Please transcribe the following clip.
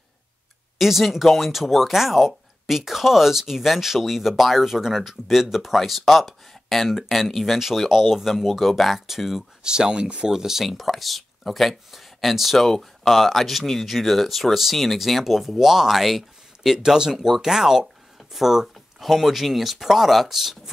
isn't going to work out because eventually the buyers are going to bid the price up, and eventually all of them will go back to selling for the same price, okay? And so I just needed you to sort of see an example of why it doesn't work out for homogeneous products.